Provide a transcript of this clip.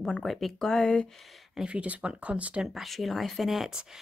one great big go, and if you just want constant battery life in it.